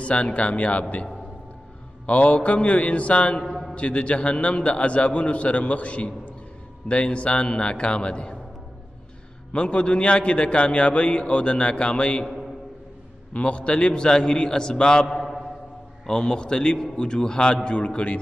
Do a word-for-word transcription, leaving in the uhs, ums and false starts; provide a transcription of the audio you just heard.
انسان کامیاب دی، او کوم یو انسان چې د جهنم د عذابونو سره مخ شي، دا انسان ناکام دی. موږ په دنیا کې د کامیابی او د ناکامۍ مختلف ظاهری اسباب او مختلف وجوهات جوړ کړي.